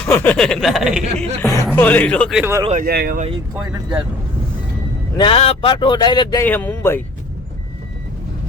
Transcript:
ના, ઓલી છોકરી મરવા જાય હવે, ઈ કોઈ નથી જાતું. ને આ પાટો ડાયરેક્ટ જાય છે મુંબઈ.